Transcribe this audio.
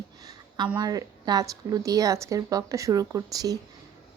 আমার গাছগুলো দিয়ে আজকের ব্লগটা শুরু করছি।